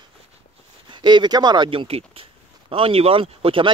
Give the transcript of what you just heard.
Évike, maradjunk itt. Annyi van, hogyha